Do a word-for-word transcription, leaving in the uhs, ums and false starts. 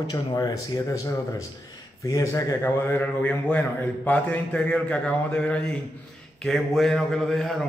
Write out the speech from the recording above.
Ocho nueve siete cero tres. Fíjese que acabo de ver algo bien bueno. El patio interior que acabamos de ver allí, qué bueno que lo dejaron.